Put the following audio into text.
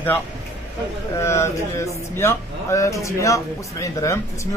600 370 درهم.